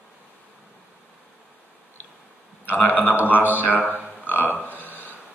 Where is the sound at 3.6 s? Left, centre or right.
Left.